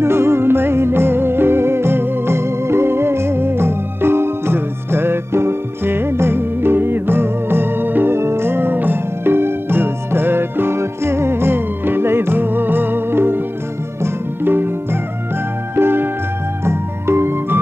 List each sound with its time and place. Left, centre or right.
0.0 s music: right
16.6 s organ: right